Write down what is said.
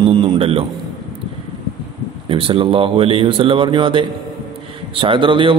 തോന്നുന്നുണ്ടല്ലോ. നബി സല്ലല്ലാഹു അലൈഹി വസല്ലം പറഞ്ഞു, അതെ. സഅദ് റളിയല്ലാഹു